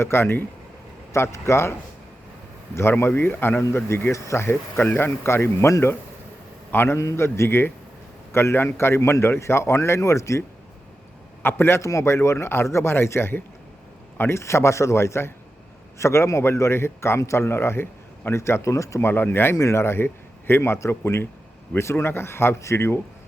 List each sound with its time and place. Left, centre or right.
0.0 s a man's voice: left
3.0 s a man's voice: left
4.4 s a man's voice: left
11.4 s a man's voice: left
19.0 s a man's voice: left
19.5 s speech: left
19.8 s a man's voice: left